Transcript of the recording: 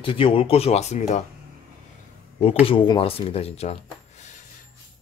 드디어 올 곳이 왔습니다. 올 곳이 오고 말았습니다, 진짜.